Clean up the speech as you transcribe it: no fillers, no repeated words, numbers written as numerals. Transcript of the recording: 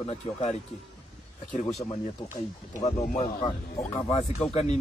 Nakĩo karĩ kĩ akĩrĩ gũcemania tũkaigua tũgathoma o kavasi kau kanini.